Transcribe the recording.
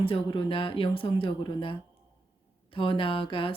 적으로나 영성적으로나 더 나아가.